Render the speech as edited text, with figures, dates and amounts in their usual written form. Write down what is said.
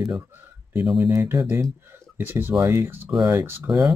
Denominator, then this is y square x square.